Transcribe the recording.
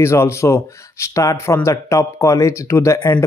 Also start from the top college to the end.